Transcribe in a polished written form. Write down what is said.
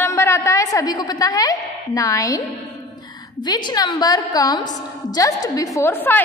Number आता है? सभी को पता है 9। Which number comes just before 5?